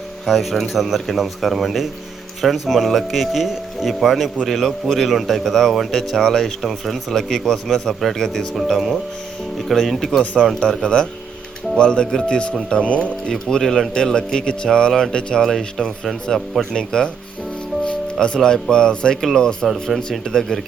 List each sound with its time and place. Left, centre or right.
0.3 s speech: centre
10.8 s speech: left
13.3 s speech: centre
18.3 s speech: centre
19.6 s speech: centre
20.0 s speech: centre